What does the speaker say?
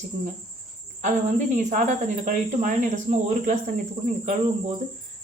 வச்சுக்கோங்க. அதை வந்து நீங்கள் சாதா தண்ணியில் கழுவிட்டு மழை நீரை சும்மா ஒரு கிளாஸ் தண்ணி எடுத்து கூட நீங்கள் கழுவும் போது.